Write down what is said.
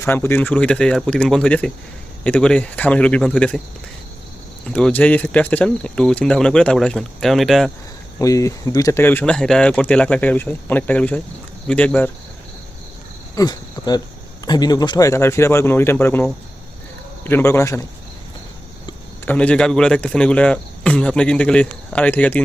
Farm প্রতিদিন শুরু হইতেছে আর প্রতিদিন বন্ধ হইতেছে, এতে করে খামারেরও বিভ্রান্ত হইতেছে। তো যে এই সেক্টরে আসতে চান একটু চিন্তা ভাবনা করে তারপর আসবেন, কারণ এটা ওই 2-4 টাকার বিষয় না, এটা করতে লাখ লাখ টাকার বিষয়, অনেক টাকার বিষয়। যদি একবার আপনার বিনিয়োগ নষ্ট হয় তাহলে আর ফিরে পাওয়ার কোনো, রিটার্ন পাওয়ার কোনো আশা নেই। কারণ এই যে গাভিগুলো দেখতেছেন এগুলা আপনি কিনতে গেলে 2.5 থেকে 3।